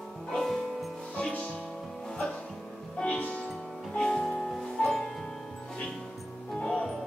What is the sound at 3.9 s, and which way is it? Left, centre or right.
Music, centre.